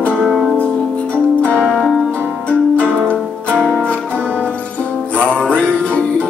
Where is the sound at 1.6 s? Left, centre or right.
Centre.